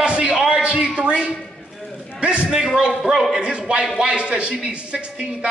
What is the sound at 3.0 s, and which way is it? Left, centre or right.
Speech, centre.